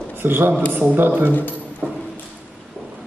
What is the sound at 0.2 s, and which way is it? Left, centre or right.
Speech, right.